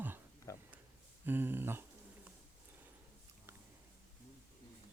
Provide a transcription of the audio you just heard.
ครับ เนาะ